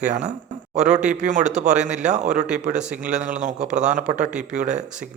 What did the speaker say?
ഓരോ TPയും എടുത്ത് പറയുന്നില്ല. ഓരോ TPയുടെ സിഗ്നൽ നിങ്ങൾ നോക്കുക. പ്രധാനപ്പെട്ട TPയുടെ സിഗ്നൽ.